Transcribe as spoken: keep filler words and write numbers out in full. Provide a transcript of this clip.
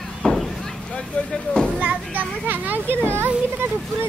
Gulab jamun.